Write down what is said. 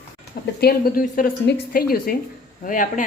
આપણે તેલ બધું સરસ મિક્સ થઈ ગયું છે. હવે આપણે